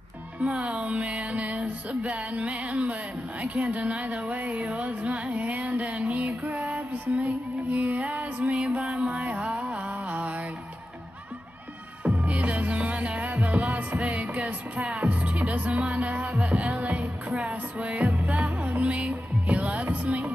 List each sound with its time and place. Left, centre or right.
0.4 s music: right
12.0 s music: right